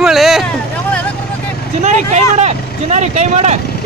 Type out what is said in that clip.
ಮಳೆ. ಚಿನ್ನಾರಿ ಕೈ ಮಾಡ, ಚಿನ್ನಾರಿ ಕೈ ಮಾಡ.